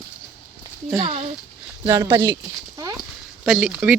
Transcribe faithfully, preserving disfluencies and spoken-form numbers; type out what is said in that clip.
ഇതാണ് പല്ലി. പല്ലി. വീട്ടിൽ.